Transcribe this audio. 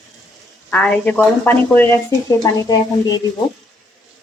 আর এই যে গরম পানি করে রাখছি, সেই পানিটা এখন দিয়ে দিব।